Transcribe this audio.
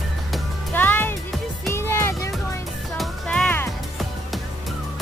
Guys, did you see that? They're going so fast.